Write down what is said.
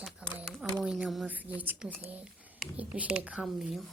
Yakalayalım ama oynaması geç, kimseye hiçbir şey kalmıyor.